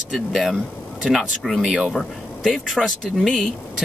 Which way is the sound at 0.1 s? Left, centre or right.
Centre.